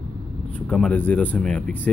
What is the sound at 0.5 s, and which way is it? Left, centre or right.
Speech, centre.